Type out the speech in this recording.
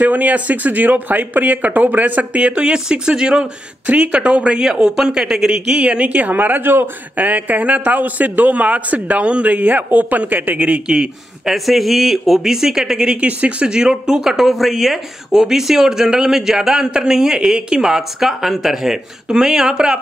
या 605 पर ये कट ऑफ रह सकती है। तो ये 603 कट ऑफ रही है ओपन कैटेगरी की, यानी कि हमारा जो कहना था उससे 2 मार्क्स डाउन रही है ओपन कैटेगरी की। ऐसे ही ओबीसी कैटेगरी की 602 कट ऑफ रही है। ओबीसी और जनरल में ज्यादा अंतर नहीं है, एक ही मार्क्स का अंतर है। तो मैं यहां पर